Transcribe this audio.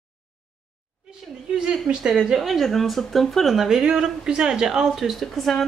Ve şimdi 170 derece önceden ısıttığım fırına veriyorum. Güzelce alt üstü kızarana.